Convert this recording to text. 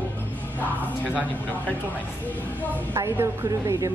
재산이 무려 8조나 있어. 아이돌 그룹의 이름.